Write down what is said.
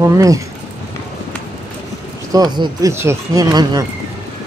Mi, što se tiče snimanja.